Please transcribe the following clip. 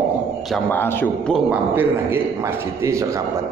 Jamaah subuh mampir nang masjid sahabat.